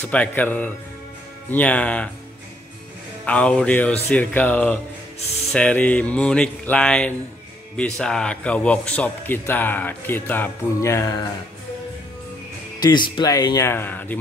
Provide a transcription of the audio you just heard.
Speakernya Audio Circle seri Munich Line bisa ke workshop kita. Kita punya displaynya di.